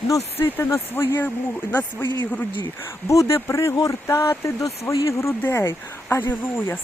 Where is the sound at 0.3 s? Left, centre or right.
Left.